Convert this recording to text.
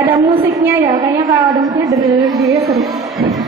Ada musiknya ya, kayaknya kalau ada musiknya dia seru.